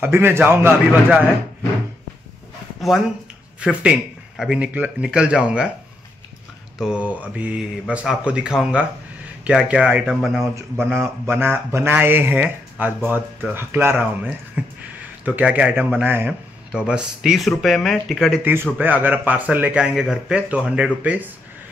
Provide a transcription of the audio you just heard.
अभी मैं जाऊंगा, अभी बजा है 1:15, अभी निकल जाऊंगा। तो अभी बस आपको दिखाऊंगा क्या क्या आइटम बनाए हैं। आज बहुत हकला रहा हूँ मैं। तो क्या क्या आइटम बनाए हैं। तो बस 30 रुपये में टिकट है, 30 रुपये। अगर आप पार्सल लेके आएंगे घर पे तो 100 रुपीज़।